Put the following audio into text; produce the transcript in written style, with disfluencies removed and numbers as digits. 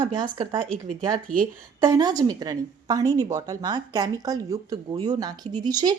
અભ્યાસ કરતા એક વિદ્યાર્થીએ તેના જ મિત્રની પાણીની બોટલમાં કેમિકલ યુક્ત ગોળીઓ નાખી દીધી છે.